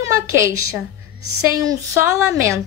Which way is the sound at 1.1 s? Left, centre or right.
Right.